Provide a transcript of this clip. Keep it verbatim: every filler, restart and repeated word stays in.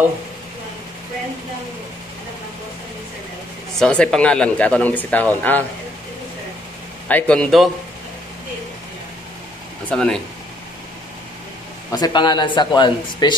Friend ng anak ng boss namin, sir. Meron sila. So, unsay pangalan ka ato nang bisitahon? Ah. Ito, sir. Ay, kondo. Hindi. Unsa man eh? Unsay pangalan sa kuan? Special.